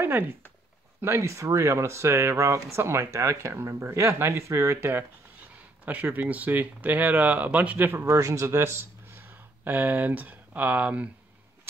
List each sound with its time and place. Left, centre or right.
0.0 s speech: right
1.0 s speech: right; by 11.1 s centre